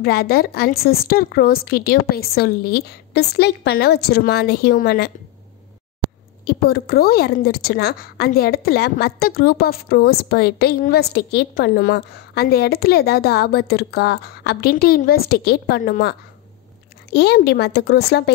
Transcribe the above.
Brother and sister crows கிட்டேயும் போய் சொல்லி டிஸ்லைக் பண்ண வச்சிருமா அந்த ஹியூமனை. இப்போ ஒரு க்ரோ இறந்துருச்சுன்னா அந்த இடத்துல மற்ற group of crows போயிட்டு இன்வெஸ்டிகேட் பண்ணுமா, அந்த இடத்துல ஏதாவது ஆபத்து இருக்கா அப்படின்ட்டு இன்வெஸ்டிகேட் பண்ணுமா. ஏன் அப்படி மற்ற க்ரோஸ்லாம் போய்